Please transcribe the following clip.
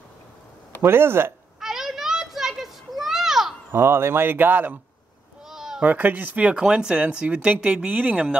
What is it? I don't know. It's like a squirrel. Oh, they might have got him. Whoa. Or it could just be a coincidence. You would think they'd be eating him, though.